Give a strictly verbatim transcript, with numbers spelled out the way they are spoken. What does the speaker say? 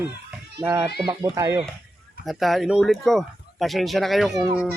Na tumakbo tayo. At ah, inuulit ko, pasensya na kayo kung